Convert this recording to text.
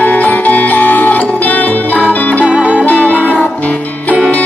(no speech)